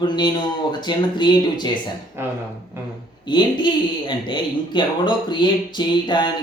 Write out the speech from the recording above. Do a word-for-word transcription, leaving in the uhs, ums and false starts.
ఇప్పుడు నేను ఒక చిన్న క్రియేటివ్ చేశాను. అవునవును ఉమ్. ఏంటి అంటే ఇంకెవడో క్రియేట్ చేయటానికి.